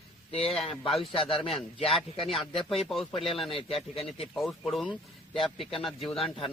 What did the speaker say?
ते 22च्या दरम्यान ज्या ठिकाणी अद्यापही पाऊस पडलेला नाही त्या ठिकाणी ते पाऊस पडून त्या पिकांना जीवदान ठरणार.